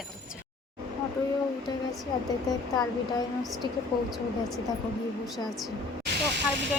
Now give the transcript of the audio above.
অটোয়ও উঠে গেছি আর দেখতে দেখতে আরবি ডাইনাস্টিকে পৌঁছেও গেছে। দেখো গিয়ে বসে আছে। তো আরবি।